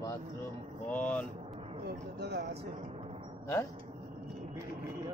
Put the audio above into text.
Bathroom, call. দাদা আছে। হ্যাঁ।